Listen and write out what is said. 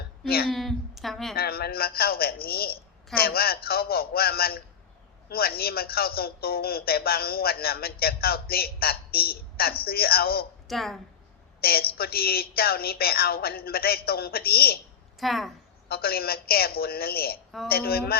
เนี่ย ค่ะแม่ มันมาเข้าแบบนี้ ค่ะ แต่ว่าเขาบอกว่ามันงวดนี้มันเข้าตรงๆ แต่บางงวดน่ะ มันจะเข้าเลขตัดตีตัดซื้อเอา จ้ะ แต่พอดีเจ้านี้ไปเอามันมาได้ตรงพอดี ค่ะ เขาก็เลยมาแก้บนนั่นแหละ อ๋อ แต่โดยมาก